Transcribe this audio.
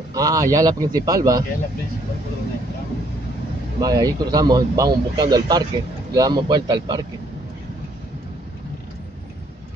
Ah, ya la principal va. Que es la principal por donde entramos. Vaya, ahí cruzamos, vamos buscando el parque. Le damos vuelta al parque.